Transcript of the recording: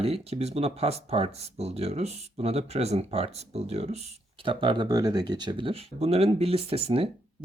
Ki biz buna past participle diyoruz. Buna da present participle diyoruz. Kitaplarda böyle de geçebilir. Bunların bir listesini